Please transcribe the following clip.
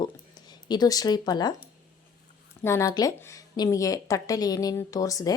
ಇದು ಶ್ರೀಫಲ. ನಾನಾಗಲೇ ನಿಮಗೆ ತಟ್ಟೆಲಿ ಏನೇನು ತೋರಿಸಿದೆ.